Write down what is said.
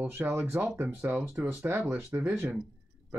Shall exalt themselves to establish the vision, but